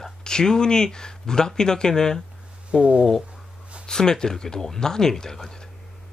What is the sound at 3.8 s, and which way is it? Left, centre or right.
Speech, centre.